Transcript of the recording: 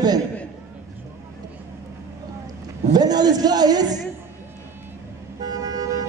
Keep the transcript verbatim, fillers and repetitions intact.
Wenn alles klar ist,